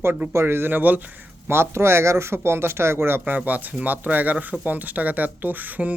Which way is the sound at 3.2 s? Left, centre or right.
Right.